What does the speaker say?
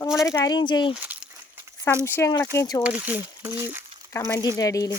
അപ്പോൾ നിങ്ങളൊരു കാര്യം ചെയ്യ്, സംശയങ്ങളൊക്കെ ചോദിക്കും ഈ കമൻറ്റിന്റെ അടിയിൽ.